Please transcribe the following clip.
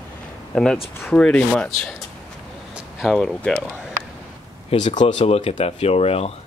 And that's pretty much how it'll go. Here's a closer look at that fuel rail.